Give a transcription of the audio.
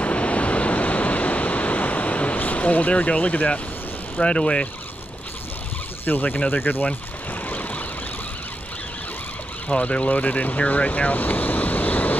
Oh, there we go. Look at that. Right away. It feels like another good one. Oh, they're loaded in here right now.